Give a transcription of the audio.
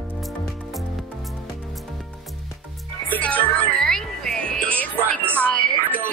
So we're wearing Waves because we